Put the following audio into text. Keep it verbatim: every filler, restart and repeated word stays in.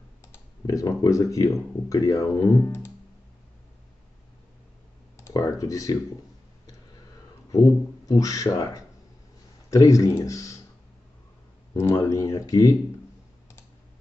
Mesma coisa aqui, ó. Vou criar um quarto de círculo. Vou puxar três linhas. Uma linha aqui.